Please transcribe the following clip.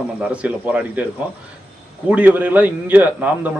நம்ம அந்த அரசியலில் போராடிக்கிட்டே இருக்கோம். கூடிய விரைவில் இங்கே நாம் தமிழர்.